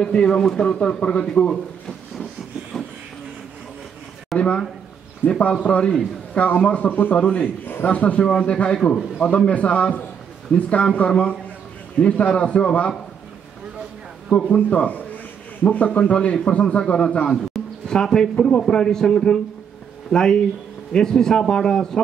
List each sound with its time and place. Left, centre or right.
0.0 s a man's voice: centre
4.3 s speech: centre
5.4 s a man's voice: left
8.7 s a man's voice: centre
9.5 s a man's voice: left
14.3 s a man's voice: left